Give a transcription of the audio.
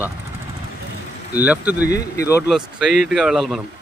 Left తిరిగి ఈ రోడ్లో స్ట్రైట్గా వెళ్ళాలి మనం.